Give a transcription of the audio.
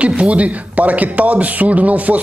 Que pude para que tal absurdo não fosse.